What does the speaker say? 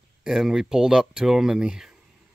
And we pulled up to him, and he